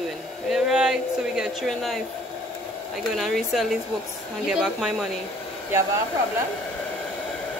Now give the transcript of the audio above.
Alright, so we get through in life. I go and resell these books and get back my money. You have a problem?